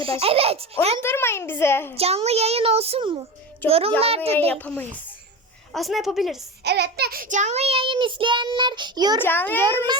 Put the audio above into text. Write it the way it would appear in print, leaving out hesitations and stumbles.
Evet. Unutturmayın bize. Canlı yayın olsun mu? Yorumlarda Canlı yayın yapamayız. Aslında yapabiliriz. Evet de canlı yayın isteyenler Canlı yayın. Yoruma.